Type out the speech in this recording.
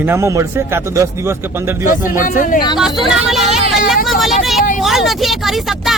મહિનામાં મળશે કાં તો 10 દિવસ કે 15 દિવસમાં મળશે? કશું ના મળે. એક કલાકમાં મળે તો એક કોલ નથી એ કરી શકતા.